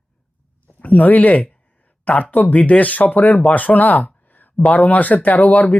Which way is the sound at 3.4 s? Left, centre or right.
Left.